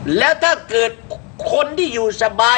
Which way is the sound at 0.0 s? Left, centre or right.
Centre.